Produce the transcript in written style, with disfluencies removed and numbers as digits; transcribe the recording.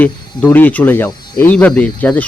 দৌড়িয়ে চলে যাও। এইভাবে যাদের।